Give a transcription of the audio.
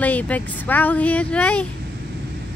Really big swell here today.